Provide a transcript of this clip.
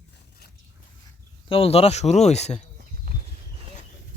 কেবল ধরা শুরু হয়েছে।